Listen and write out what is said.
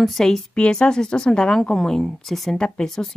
6 piezas, estos andaban como en 60 pesos.